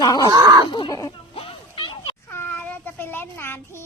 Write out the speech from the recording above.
ค่ะเราจะไปเล่นน้ำที่